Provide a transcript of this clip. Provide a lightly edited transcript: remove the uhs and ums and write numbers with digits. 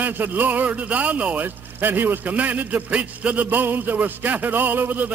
Answered, Lord, thou knowest. And he was commanded to preach to the bones that were scattered all over the